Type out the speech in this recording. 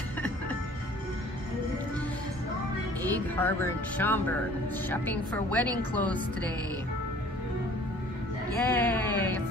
Egg Harbor and Schaumburg, shopping for wedding clothes today. Yay!